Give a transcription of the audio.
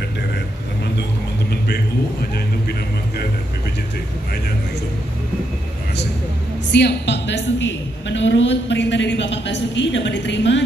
Deret, sama untuk teman-teman PU, hanya untuk Bina Marga dan BPJT, lainnya nggak ikut. Terima kasih. Siap Pak Basuki. Menurut perintah dari Bapak Basuki dapat diterima.